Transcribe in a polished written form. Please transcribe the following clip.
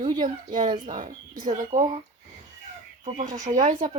Людям, я не знаю. Після такого. По-перше, що яйця.